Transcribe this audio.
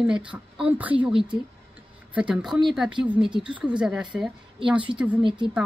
Mettre en priorité. Faites un premier papier où vous mettez tout ce que vous avez à faire et ensuite vous mettez par